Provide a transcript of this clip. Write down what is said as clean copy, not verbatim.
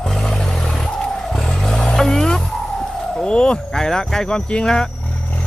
โอ้ใกล้แล้วใกล้ความจริงแล้ว